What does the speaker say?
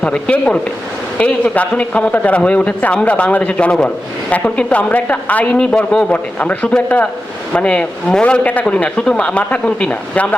হবে। কে করবে? এই যে গাঠনিক ক্ষমতা যারা হয়ে উঠেছে, আমরা বাংলাদেশের জনগণ, এখন কিন্তু আমরা একটা আইনি বর্গও বটে। আমরা শুধু একটা মানে মোরাল ক্যাটাগরি না, শুধু মাথা গুনতি না যে আমরা।